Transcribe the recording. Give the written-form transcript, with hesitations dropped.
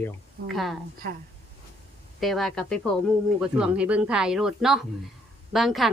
ยว ค่ะ ค่ะ แต่ว่าก็ไปพ้อหมู่ หมู่ก็ท้วงให้เบิ่งท้ายรถเนาะ บางครั้ง